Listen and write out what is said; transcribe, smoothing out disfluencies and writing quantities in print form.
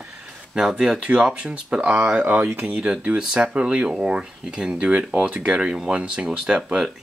Now there are two options, but you can either do it separately or you can do it all together in one single step. But